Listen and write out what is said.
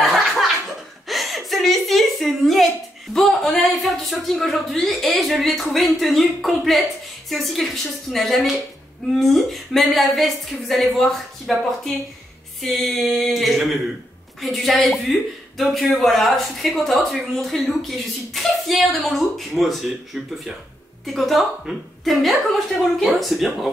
Celui-ci, c'est niet. Bon, on est allé faire du shopping aujourd'hui et je lui ai trouvé une tenue complète. C'est aussi quelque chose qu'il n'a jamais mis. Même la veste que vous allez voir qu'il va porter, c'est du jamais vu. Et du jamais vu. Donc voilà, je suis très contente, je vais vous montrer le look et je suis très fière de mon look. Moi aussi, je suis un peu fier. T'es content? T'aimes bien comment je t'ai relooké? Ouais, c'est bien.